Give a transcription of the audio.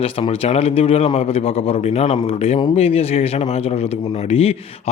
Tamil channel. இந்த வீடியோவில் நம்ம அதை பற்றி பார்க்க போகிறோம் அப்படின்னா, நம்மளுடைய மும்பை இந்தியன்ஸ் மேட்ச் விளாடுறதுக்கு முன்னாடி.